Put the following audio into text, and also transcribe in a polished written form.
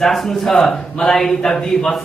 जाँच्नु छ मलाई नि तकदिर।